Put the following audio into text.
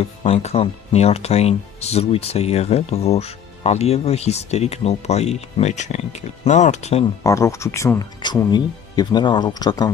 Այնքան նյարդային զրույց է եղել, որ Ալիևը հիստերիկ նոպայի մեջ է ընկել։ Նա արդեն առողջություն չունի և նրա առողջական